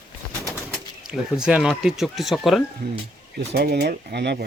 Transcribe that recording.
ফুলশিরা নটটির চোখটি শখ করেন। এ সব আমার আনা।